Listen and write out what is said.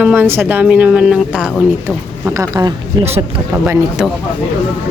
Naman sa dami naman ng tao nito, makakalusot ka pa ba nito?